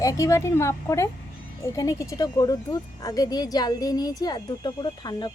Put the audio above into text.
একই বাটির মাপ করে এখানে কিছুটা গরুর দুধ আগে দিয়ে জাল দিয়ে নিয়েছি, আর দুধটা পুরো ঠান্ডা।